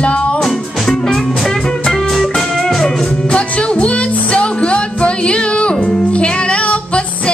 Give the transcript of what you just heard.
Long. But your wood's so good for you, can't help but say.